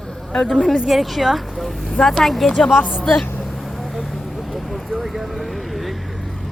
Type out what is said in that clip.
Öldürmemiz gerekiyor. Zaten gece bastı.